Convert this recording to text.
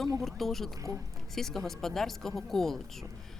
Гуртожитку сільськогосподарського коледжу.